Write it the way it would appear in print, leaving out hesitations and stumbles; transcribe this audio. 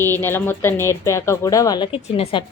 నెల మొత్తం నేర్పాక కూడా వాళ్ళకి చిన్న.